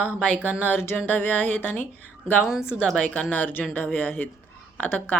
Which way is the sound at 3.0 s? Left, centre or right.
Left.